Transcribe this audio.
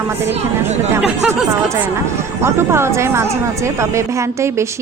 আমাদের এখানে আসলে তেমন কিছু পাওয়া যায় না, অটো পাওয়া যায় মাঝে মাঝে, তবে ভ্যানটাই বেশি।